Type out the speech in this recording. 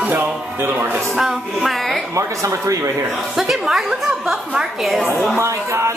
No, the other Marcus. Oh, Mark. Marcus number 3 right here. Look at Mark. Look how buff Mark is. Oh my God.